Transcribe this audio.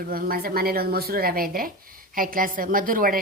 ಮನೇಲಿ ಒಂದು ಮೊಸರು ರವೆ ಇದ್ದರೆ ಹೈ ಕ್ಲಾಸ್. ಮದ್ದೂರು ವಡೆ.